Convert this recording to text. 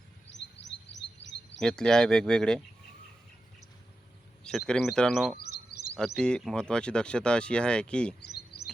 घेतले आहे वेगवेगळे. शेतकरी मित्रांनो, अति महत्त्वाची दक्षता अशी आहे की.